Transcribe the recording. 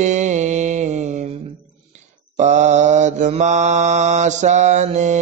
पद्मासने।